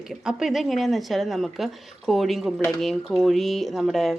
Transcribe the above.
അപ്പോൾ ഇതെങ്ങനെയാണെന്ന് വെച്ചാൽ നമുക്ക് കോഴിയും കുമ്പളങ്ങയും കോഴി നമ്മുടെ.